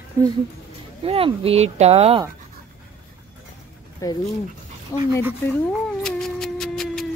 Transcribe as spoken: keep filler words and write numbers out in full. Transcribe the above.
मेरा बेटा पेरू, ओ मेरे पेरू।